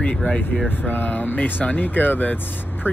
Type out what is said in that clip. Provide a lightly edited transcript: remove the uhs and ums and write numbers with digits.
Right here from Maison Nico that's pretty